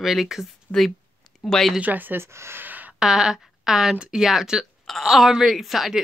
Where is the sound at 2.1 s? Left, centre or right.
Right.